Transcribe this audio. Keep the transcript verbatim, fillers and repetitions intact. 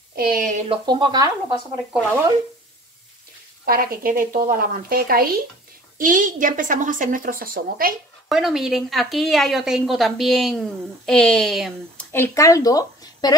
Eh, los pongo acá, lo paso por el colador para que quede toda la manteca ahí. Y ya empezamos a hacer nuestro sazón, ¿ok? Bueno, miren, aquí ya yo tengo también eh, el caldo, pero